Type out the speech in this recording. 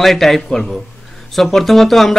Type করব। So প্রথমত আমরা